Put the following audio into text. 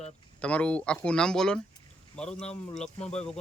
તમારું આખું નામ બોલો ને. મારું નામ લક્ષ્મણભાઈ.